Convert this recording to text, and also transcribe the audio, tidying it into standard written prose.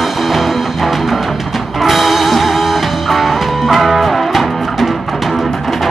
(no speech)